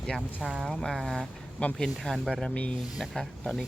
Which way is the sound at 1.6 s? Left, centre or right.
Left.